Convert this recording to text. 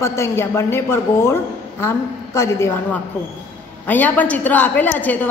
પતંગિયા બંને પર ગોળ આમ કરી દેવાનું આખું. અહીંયા પણ ચિત્ર આપેલા છે તો.